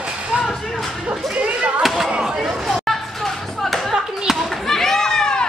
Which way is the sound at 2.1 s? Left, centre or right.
Centre.